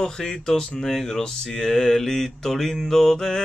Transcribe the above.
Ojitos negros, cielito lindo de.